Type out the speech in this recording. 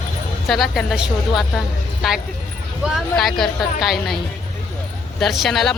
चला, त्यांना शोधू आता, काय काय करतात काय नाही दर्शनाला.